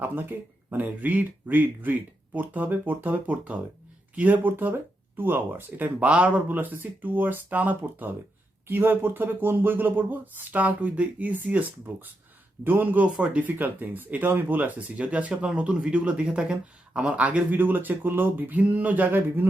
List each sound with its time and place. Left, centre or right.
0.0 s speech: right
6.1 s speech: right
13.1 s speech: centre